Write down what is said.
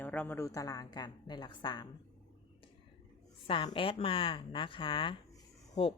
ดี๋ยวเรามาดูตารางกันในหลัก 3 3 add มานะคะ6